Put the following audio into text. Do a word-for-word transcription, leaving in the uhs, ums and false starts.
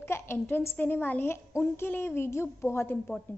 का एंट्रेंस देने वाले हैं, उनके लिए वीडियो बहुत इंपॉर्टेंट।